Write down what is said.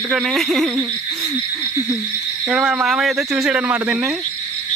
పట్టుకొని ఇక్కడ మన మామయ్య అయితే చూసాడు అనమాట దీన్ని.